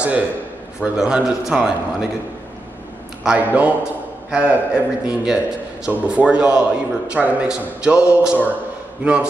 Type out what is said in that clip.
Said, for the 100th time, my nigga, I don't have everything yet. So before y'all either try to make some jokes or, you know what I'm